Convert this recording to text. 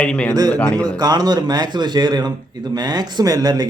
ഇത് നിങ്ങൾ കാണുന്നവർ മാക്സിമം ഷെയർ ചെയ്യണം. ഇത് മാക്സിമം എല്ലാവരിലേക്കും.